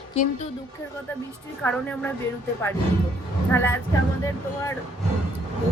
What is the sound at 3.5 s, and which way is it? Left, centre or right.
Speech, centre.